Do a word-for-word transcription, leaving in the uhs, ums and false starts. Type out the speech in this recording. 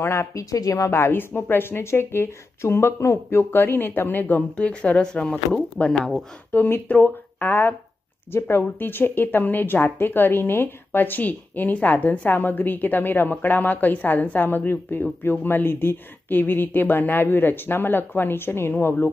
આપી છે, જેમાં બાવીસમો પ્રશ્ન છે કે ચુંબકનો ઉપયોગ કરીને તમને ગમતું એક સરસ રમકડું બનાવો. તો મિત્રો, આ જે પ્રવૃત્તિ છે એ તમને જાતે કરીને પછી એની સાધન સામગ્રી કે તમે રમકડામાં કઈ સાધન સામગ્રી ઉપયોગમાં લીધી, કેવી રીતે બનાવ્યું, રચનામાં લખવાની છે ને એનું અવલોકન.